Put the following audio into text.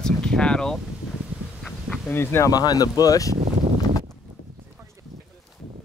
Some cattle, and he's now behind the bush.